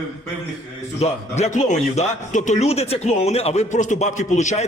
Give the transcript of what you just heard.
Певних сюжетів. Да. Для клоунів, да? Тобто люди це клоуни, а ви просто бабки получаєте.